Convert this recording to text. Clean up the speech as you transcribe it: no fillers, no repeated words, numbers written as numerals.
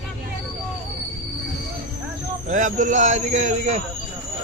এই আব্দুল্লাহ, এদিকে এদিকে।